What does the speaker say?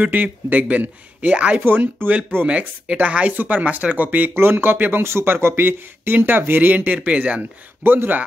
ভিডিওটি দেখবেন। এই iPhone 12 Pro Max এটা high super master copy, clone copy এবং সুপার কপি তিনটা ভেরিয়েন্টের পেয়ে যান। বন্ধুরা,